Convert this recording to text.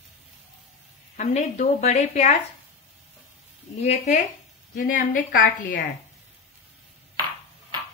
हमने 2 बड़े प्याज लिए थे जिन्हें हमने काट लिया है।